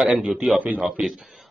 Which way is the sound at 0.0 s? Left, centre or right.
Centre.